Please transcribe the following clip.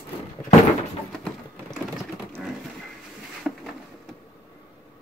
Alright.